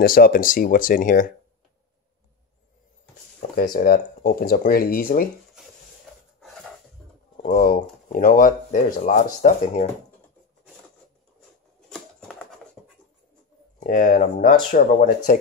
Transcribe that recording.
This up and see what's in here. Okay, so that opens up really easily. Whoa, you know what? There's a lot of stuff in here. Yeah, and I'm not sure if I want to take